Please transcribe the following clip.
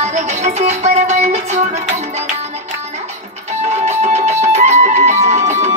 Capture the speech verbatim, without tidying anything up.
ఎగసే పరవళ్ళు చూడు తందనాన తాన.